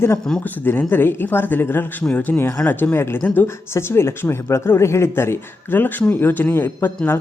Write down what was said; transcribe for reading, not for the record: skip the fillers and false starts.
ಇಂದಿನ ಪ್ರಮುಖ ಸುದ್ದಿಯೆಂದರೆ, ಈ ವಾರದಲ್ಲಿ ಗೃಹಲಕ್ಷ್ಮಿ ಯೋಜನೆಯ ಹಣ ಜಮೆಯಾಗಲಿದೆ ಎಂದು ಸಚಿವೆ ಲಕ್ಷ್ಮೀ ಹೆಬ್ಬಾಳ್ಕರ್ ಅವರು ಹೇಳಿದ್ದಾರೆ. ಗೃಹಲಕ್ಷ್ಮಿ ಯೋಜನೆಯ 24.